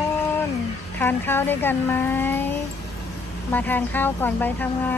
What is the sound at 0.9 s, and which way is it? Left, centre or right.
Speech, centre.